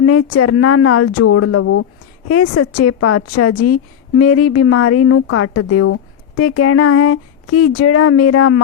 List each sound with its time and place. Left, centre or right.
0.0 s a woman's voice: left